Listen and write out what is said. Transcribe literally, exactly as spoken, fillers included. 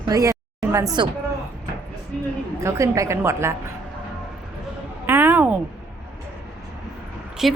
มื้อเย็นวันศุกร์เขาขึ้นไปกันหมดละ อ้าว คิด